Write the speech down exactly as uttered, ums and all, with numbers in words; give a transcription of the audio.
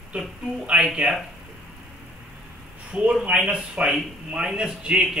तो two i cap four minus five minus j.